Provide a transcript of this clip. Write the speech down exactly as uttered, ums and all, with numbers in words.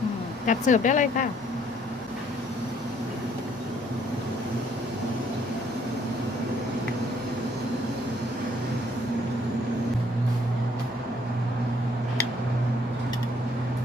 จัดเสิร์ฟได้เลยค่ะ